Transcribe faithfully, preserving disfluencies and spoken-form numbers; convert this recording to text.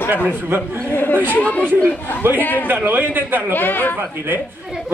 Carmen Suma. Ay, será posible. Voy a intentarlo, voy a intentarlo, pero no es fácil, ¿eh?